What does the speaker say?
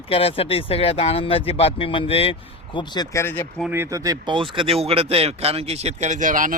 शेतकऱ्यासाठी सगळ्यात आनंदाची बातमी म्हणजे खूप शेतकऱ्याचे फोन येत होते, पाऊस कधी उघडत आहे, कारण की शेतकऱ्याच्या रानं.